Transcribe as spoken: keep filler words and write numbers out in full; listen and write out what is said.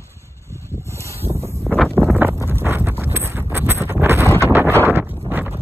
(no speech)